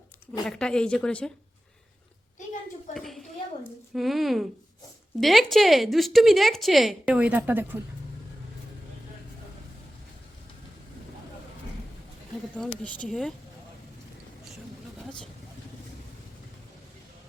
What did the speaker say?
আর একটা এই যে করেছে। তুই কেন চুপ করে থাকবি? তুইও বলবি। দেখছে, দুষ্টুমি দেখছে। ওয়েদারটা দেখুন, একদম বৃষ্টি হয়ে সবগুলো গাছ।